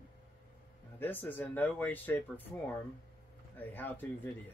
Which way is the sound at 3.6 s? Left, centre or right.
Centre.